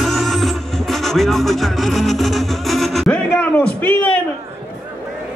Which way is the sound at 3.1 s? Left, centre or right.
Left.